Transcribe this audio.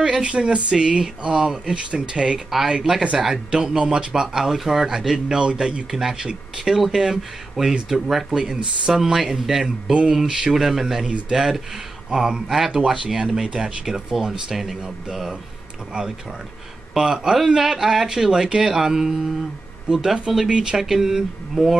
Very interesting to see. Interesting take. Like I said, I don't know much about Alucard. I didn't know that you can actually kill him when he's directly in sunlight and then boom, shoot him and then he's dead. I have to watch the anime to actually get a full understanding of Alucard. But other than that, I actually like it. Will definitely be checking more.